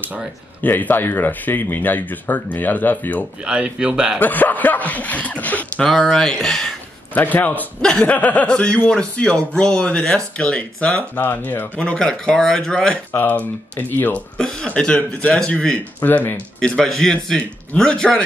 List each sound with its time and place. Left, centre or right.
0.6 s speech: left
3.4 s speech: centre
4.2 s speech: left
5.8 s speech: centre
7.2 s speech: left
11.8 s speech: centre
13.1 s speech: left
16.0 s speech: left
16.5 s speech: centre